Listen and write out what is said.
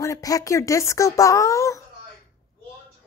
Want to peck your disco ball?